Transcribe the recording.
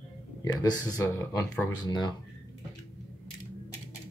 Yeah, this is unfrozen now.